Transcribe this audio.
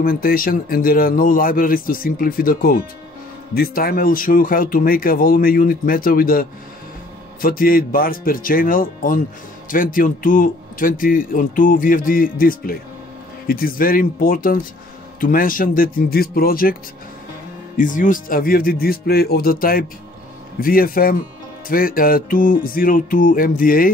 Documentation and there are no libraries to simplify the code. This time I will show you how to make a volume unit meter with a 38 bars per channel on 20 on 2 VFD display. It is very important to mention that in this project is used a VFD display of the type VFM 202 MDA.